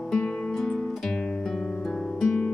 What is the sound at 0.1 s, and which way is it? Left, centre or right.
Music, centre.